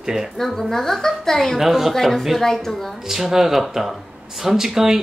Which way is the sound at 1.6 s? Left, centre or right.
Centre.